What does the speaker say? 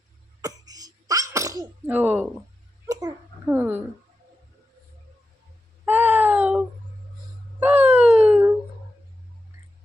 Oh. Oh. Oh. Oh.